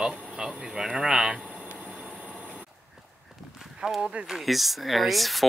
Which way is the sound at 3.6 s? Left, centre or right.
Centre.